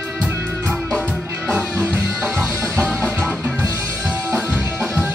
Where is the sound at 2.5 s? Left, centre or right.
Right.